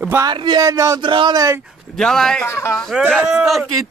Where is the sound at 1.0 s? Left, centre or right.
Right.